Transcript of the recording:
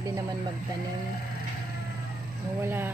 Hindi naman magtanim. Wala.